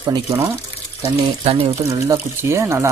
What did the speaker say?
பண்ணிக்கணும். தண்ணி விட்டு நல்லா குச்சியை நல்லா.